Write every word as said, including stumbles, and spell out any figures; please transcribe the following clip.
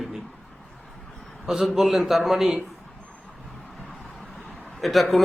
হযরত বললেন, তার মানে এটা কোনো।